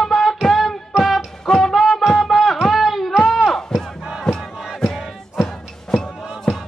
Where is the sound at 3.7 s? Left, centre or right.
Centre.